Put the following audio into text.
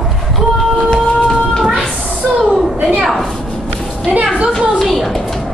Golaço! Daniel! Daniel, duas mãozinhas.